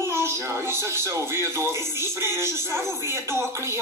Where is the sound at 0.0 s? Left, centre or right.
Right.